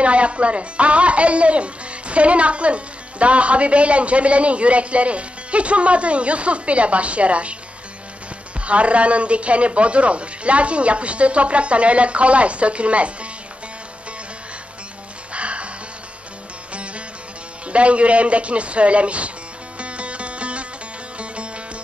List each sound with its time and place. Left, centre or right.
0.0 s speech: right
8.5 s speech: right
15.3 s music: right
16.7 s music: right
17.6 s speech: right
19.8 s music: right